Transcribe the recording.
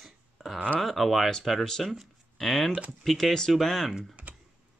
Elias Pettersson and PK Subban.